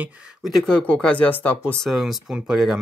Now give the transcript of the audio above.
Uite că cu ocazia asta pot să îmi spun părerea.